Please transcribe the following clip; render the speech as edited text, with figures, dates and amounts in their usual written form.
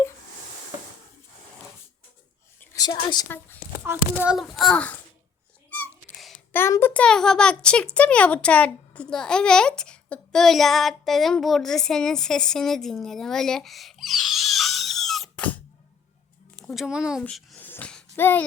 Aşağı aşağı atlayalım. Ah. Ben bu tarafa bak çıktım ya bu tarafa. Evet. Bak böyle atladım. Burada senin sesini dinledim. Böyle kocaman olmuş. Böyle.